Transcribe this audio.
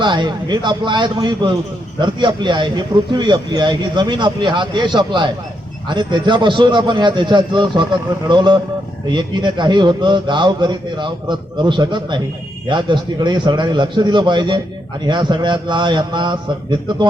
आहे. मीठ आपलं आहे तर मग ही धरती आपली आहे, ही पृथ्वी आपली आहे, ही जमीन आपली, हा देश आपला आहे आणि त्याच्यापासून आपण ह्या देशाचं स्वातंत्र्य मिळवलं. तर एकीने काही होतं, गाव करी ते राव करू शकत नाही. या गोष्टीकडे सगळ्यांनी लक्ष दिलं पाहिजे आणि ह्या सगळ्यातला यांना जितकं तुम्हाला.